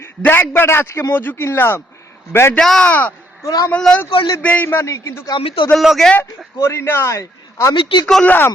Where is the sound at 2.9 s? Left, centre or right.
Left.